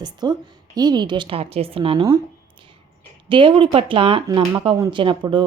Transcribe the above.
ఈ video start చేస్తున్నాను. దేవుడి పట్ల నమ్మకం ఉంచినప్పుడు.